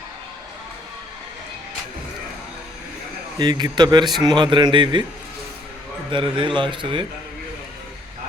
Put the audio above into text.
ఈ గిత్త పేరు సింహాద్రి అండి. ఇది ఇద్దరిది లాస్ట్ది.